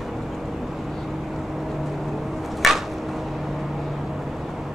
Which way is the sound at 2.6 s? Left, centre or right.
Centre.